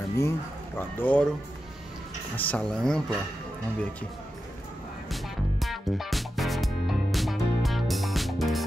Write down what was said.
Mim, eu adoro. A sala ampla, vamos ver aqui.